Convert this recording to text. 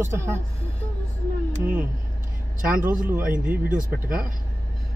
చాలా రోజులు అయింది వీడియోస్ పెట్టగా.